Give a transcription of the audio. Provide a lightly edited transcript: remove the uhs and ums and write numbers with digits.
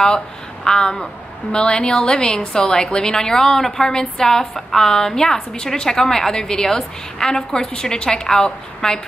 Millennial living, so like living on your own, apartment stuff. Yeah, so be sure to check out my other videos, and of course be sure to check out my